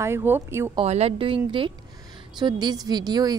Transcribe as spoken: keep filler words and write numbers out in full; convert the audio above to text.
I hope you all are doing great. So this video is